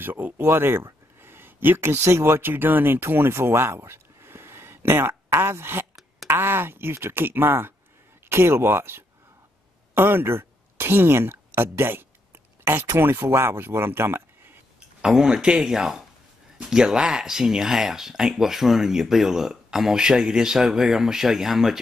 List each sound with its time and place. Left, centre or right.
0.0 s speech: right
1.2 s a sound: right
2.1 s speech: right
13.1 s speech: right
15.0 s speech: centre